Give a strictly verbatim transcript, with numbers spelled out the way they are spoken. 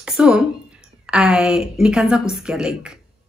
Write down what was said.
So I nikaanza kusikia like.